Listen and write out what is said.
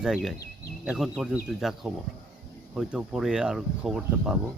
জায়গায়। এখন পর্যন্ত যা খবর, হয়তো পরে আর খবরটা পাবো।